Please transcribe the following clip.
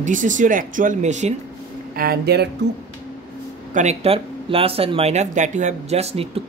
This is your actual machine, and there are two connector, plus and minus, that you have just need to